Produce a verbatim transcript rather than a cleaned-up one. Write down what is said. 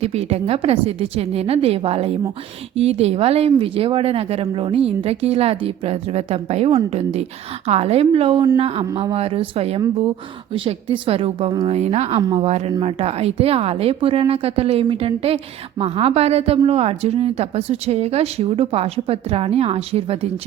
పీఠంగా ప్రసిద్ధి చెందిన దేవాలయము. ఈ దేవాలయం విజయవాడ నగరంలోని ఇంద్రకీలాద్రి పర్వతంపై ఉంటుంది. ఆలయంలో ఉన్న అమ్మవారు స్వయంభూ శక్తి స్వరూపమైన అమ్మవారు అనమాట. అయితే ఆలయ పురాణ కథలు ఏమిటంటే, మహాభారతంలో అర్జునుని తపస్సు చేయగా శివుడు పాశుపత్రాన్ని ఆశీర్వదించాడు.